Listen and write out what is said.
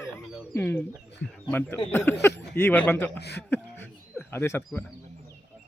ಬಂತು, ಈಗ ಬಂತು. ಅದೇ ಸತ್ವ.